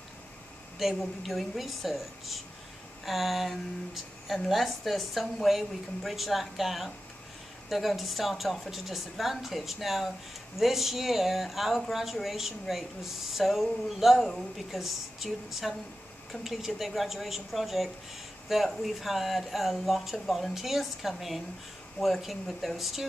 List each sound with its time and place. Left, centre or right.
0.7 s a woman's voice: centre